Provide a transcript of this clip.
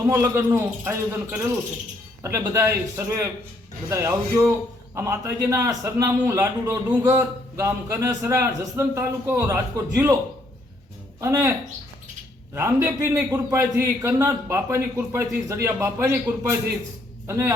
સમૂહ લગ્નનું આયોજન કરેલું છે. એટલે બધાય સર્વે બધાય આવજો. આ માતાજીના સરનામું લાડુડો ડુંગર, ગામ કનેસરા, જસદણ તાલુકો, રાજકોટ જિલ્લો. અને રામદેવ પીરની કૃપાથી, કરનાથ બાપાની કૃપાથી, જડિયા બાપાની કૃપાથી અને